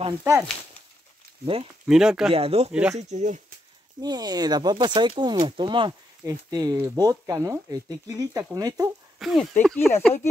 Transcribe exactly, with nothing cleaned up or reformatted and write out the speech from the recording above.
Levantar. ¿Ves? Mira acá. De a dos mirá. Cosechos yo. Mierda, papá, ¿sabes cómo toma este vodka, no? Eh, tequilita con esto. Mira, tequila, ¿sabes qué?